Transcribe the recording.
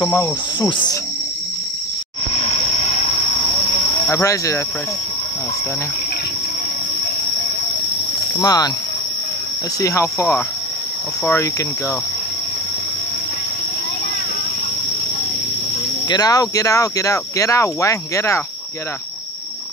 Malo sus. I press it, I press it. Oh, standing. Come on. Let's see how far you can go. Get out, get out, get out, get out, Wang, get out, get out.